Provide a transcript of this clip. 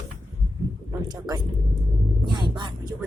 เราเจ้าก็ย้ายบ้านมาอยู่